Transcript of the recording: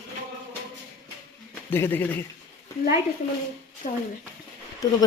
দেখে দেখে দেখে। লাইট আছে মনে হয়, যাওয়া যাবে। তো।